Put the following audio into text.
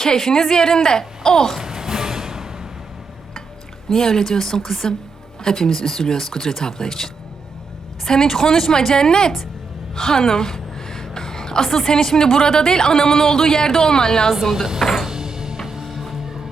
Keyfiniz yerinde. Oh! Niye öyle diyorsun kızım? Hepimiz üzülüyoruz Kudret abla için. Sen hiç konuşma Cennet Hanım. Asıl senin şimdi burada değil, anamın olduğu yerde olman lazımdı.